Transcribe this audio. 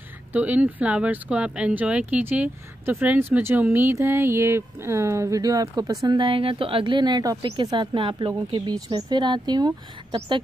तो इन फ्लावर्स को आप एंजॉय कीजिए। तो फ्रेंड्स, मुझे उम्मीद है ये वीडियो आपको पसंद आएगा। तो अगले नए टॉपिक के साथ मैं आप लोगों के बीच में फिर आती हूँ। तब तक।